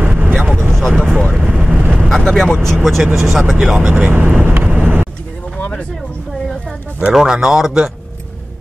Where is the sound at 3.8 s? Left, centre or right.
Right.